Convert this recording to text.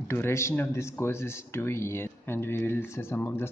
Duration of this course is 2 years, and we will see some of the